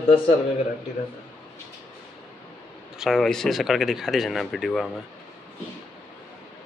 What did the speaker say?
10 साल का गारंटी रहता है। थोड़ा ऐसे ऐसे करके दिखा दीजिए ना वीडियो में।